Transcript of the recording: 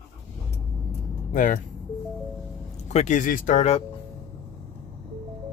There. Quick, easy startup.